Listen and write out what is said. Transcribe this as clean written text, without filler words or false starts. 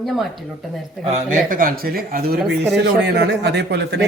മാറ്റിലോട്ട് നേരത്തെ. നേരത്തെ കാണിച്ചാല് അത് ഒരു പേസ്റ്റൽ ഓണിയനാണ്. അതേപോലെ തന്നെ.